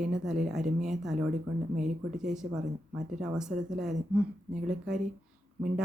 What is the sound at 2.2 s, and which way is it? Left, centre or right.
A woman's voice, centre.